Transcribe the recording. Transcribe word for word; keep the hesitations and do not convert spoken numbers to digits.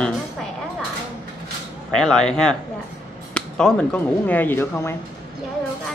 Nó khỏe lại. Khỏe lại ha. Dạ. Tối mình có ngủ nghe gì được không em? Dạ được anh.